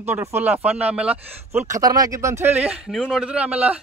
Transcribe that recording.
ನೋಡ್ರಿ full fun, ಆಮೇಲೆ full ಖತರ್ನಾಕ್ ಇತ್ತು ಅಂತ ಹೇಳಿ ನೀವು ನೋಡಿದ್ರೆ ಆಮೇಲೆ.